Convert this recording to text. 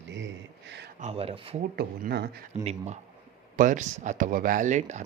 ಅವರ ಫೋಟೋವನ್ನು ನಿಮ್ಮ ಪರ್ಸ್ ಅಥವಾ ವ್ಯಾಲೆಟ್.